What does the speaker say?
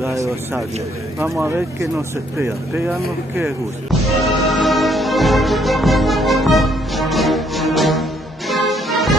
De Rosario. Vamos a ver qué nos espera. Esperamos que les guste.